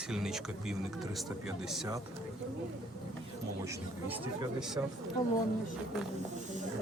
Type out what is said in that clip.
Сільничка півник 350, молочник 250. Полонне ще.